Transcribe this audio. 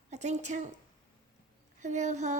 와장창 하면서.